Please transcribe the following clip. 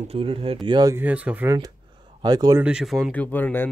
Included है। ये आ गया है इसका front, high quality chiffon के ऊपर।